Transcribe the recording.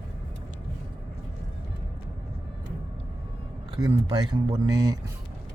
ขึ้นไปข้างบนนี้